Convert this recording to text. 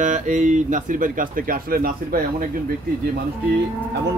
এই নাসির ভাইয়ের কাছ থেকে। আসলে নাসির ভাই এমন একজন ব্যক্তি যে মানুষটি এমন।